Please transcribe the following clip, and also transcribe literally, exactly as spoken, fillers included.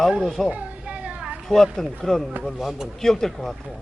아울러서 좋았던 그런 걸로 한번 기억될 것 같아요.